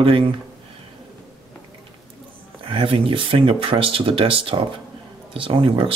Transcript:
Having your finger pressed to the desktop. This only works.